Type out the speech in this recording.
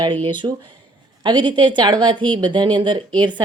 ચાળી લેશું. આવી રીતે ચાળવાથી બધાની અંદર એર.